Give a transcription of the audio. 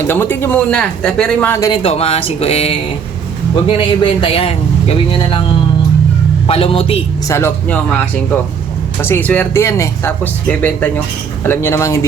Gamutin nyo muna. Pero yung mga ganito, mga singko, eh, huwag nyo na ibenta yan. Gawin nyo na lang palumuti sa loob nyo, mga singko. Kasi swerte yan eh. Tapos, bebenta nyo. Alam nyo namang hindi